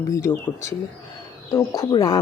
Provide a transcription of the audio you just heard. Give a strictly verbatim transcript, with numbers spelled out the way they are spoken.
Video করছিল। তো খুব রাগ।